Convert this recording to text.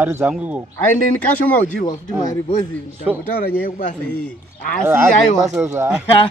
Mari dzangu ikoko. Aende kashoma kudyirwa futi mari, because ndambotaura nyaya yekubasa iyi, asi aiwa. Basa.